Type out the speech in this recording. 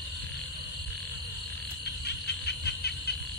(no speech)